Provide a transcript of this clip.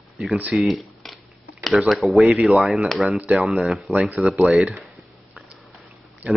You can see there's like a wavy line that runs down the length of the blade. And